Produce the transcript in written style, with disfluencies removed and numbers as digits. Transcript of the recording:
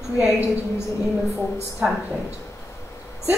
Created using Emil Vogt's template.